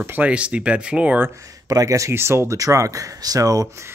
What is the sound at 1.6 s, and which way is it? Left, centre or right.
Speech, right.